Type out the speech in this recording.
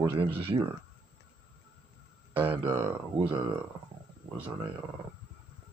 Towards the end of this year. And who was that? What's her name?